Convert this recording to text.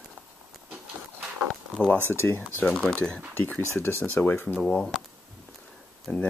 velocity, so I'm going to decrease the distance away from the wall. And then